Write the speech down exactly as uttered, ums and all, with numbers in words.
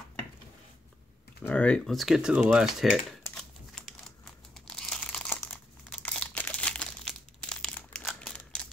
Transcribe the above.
All right, let's get to the last hit.